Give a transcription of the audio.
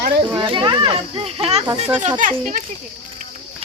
তোমার স্বাস্থ্যসাথী।